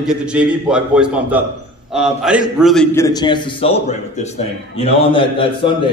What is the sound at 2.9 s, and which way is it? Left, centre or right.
A man's voice, centre.